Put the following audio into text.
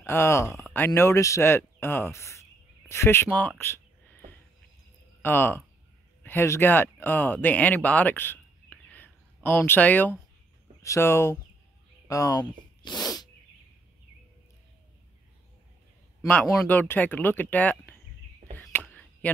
I noticed that Fishmox has got the antibiotics on sale, so might want to go take a look at that.